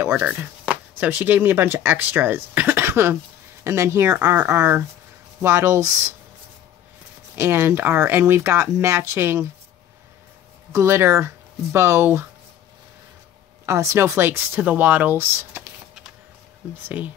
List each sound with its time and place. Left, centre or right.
0.1 s speech: centre; by 6.1 s right
7.3 s speech: right
10.7 s speech: right
13.7 s speech: right
16.8 s speech: centre